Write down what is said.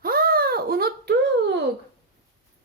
Ha, unuttuk.